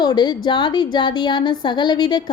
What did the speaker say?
ஜாதி ஜாதியான சகலவித.